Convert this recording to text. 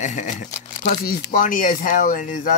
Plus he's funny as hell in his